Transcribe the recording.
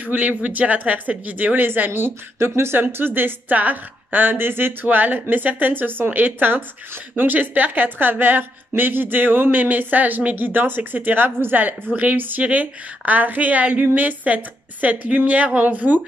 Je voulais vous dire à travers cette vidéo, les amis. Donc nous sommes tous des stars, hein, des étoiles, mais certaines se sont éteintes. Donc j'espère qu'à travers mes vidéos, mes messages, mes guidances, etc., vous réussirez à réallumer cette lumière en vous.